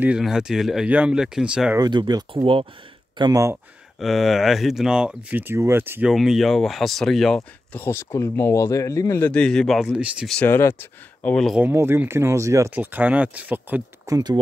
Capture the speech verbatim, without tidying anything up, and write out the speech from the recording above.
قليلا هذه الأيام، لكن سأعود بالقوة كما عهدنا، فيديوهات يومية وحصرية تخص كل المواضيع. لمن لديه بعض الاستفسارات أو الغموض يمكنه زيارة القناة، فقد كنت.